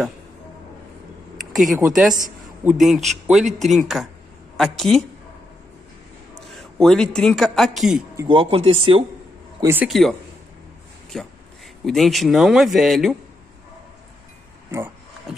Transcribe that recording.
O que que acontece? O dente ou ele trinca aqui, ou ele trinca aqui, igual aconteceu com esse aqui, ó. Aqui, ó. O dente não é velho, ó.